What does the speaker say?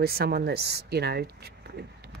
Is someone that's, you know,